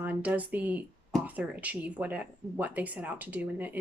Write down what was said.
Does the author achieve what they set out to do in